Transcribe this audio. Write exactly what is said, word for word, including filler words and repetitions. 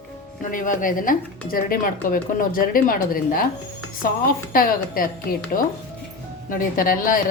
ನೋಡಿ, ಇವಾಗ ಇದನ್ನು ಜರಡಿ ಮಾಡ್ಕೋಬೇಕು. ನಾವು ಜರಡಿ ಮಾಡೋದ್ರಿಂದ ಸಾಫ್ಟಾಗುತ್ತೆ ಅಕ್ಕಿ ಹಿಟ್ಟು. ನೋಡಿ, ಈ ಥರ ಎಲ್ಲ.